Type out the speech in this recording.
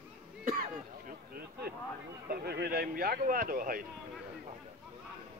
Was ist mit deinem Jaguar da heute?